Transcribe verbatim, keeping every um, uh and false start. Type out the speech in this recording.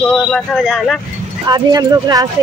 माथा जाना। अभी हम लोग रास्ते।